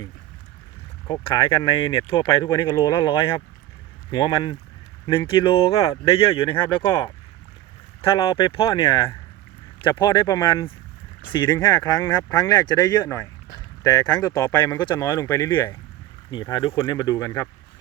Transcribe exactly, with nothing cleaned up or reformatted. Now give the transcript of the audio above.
เขาขายกันในเน็ตทั่วไปทุกวันนี้ก็โลละร้อยครับ หัวมันหนึ่งกิโลก็ได้เยอะอยู่นะครับ แล้วก็ ถ้าเราไปเพาะเนี่ย จะเพาะได้ประมาณ สี่ถึงห้า ครั้งนะครับ ครั้งแรกจะได้เยอะหน่อย แต่ครั้งต่อๆไปมันก็จะน้อยลงไปเรื่อยๆ นี่พาทุกคนได้มาดูกันครับ